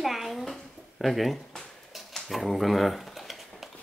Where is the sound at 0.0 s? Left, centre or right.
Centre.